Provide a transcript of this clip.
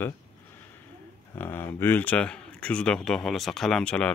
Bu yilcha kuzda xudo xohlasa qalamchalar.